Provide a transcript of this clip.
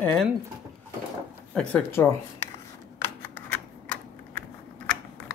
And etc.